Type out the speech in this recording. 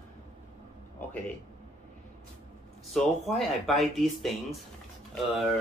Okay, so why I buy these things?